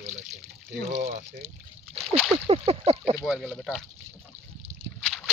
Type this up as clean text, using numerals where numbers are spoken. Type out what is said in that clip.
দেহ আছে। বল গেল বেটা।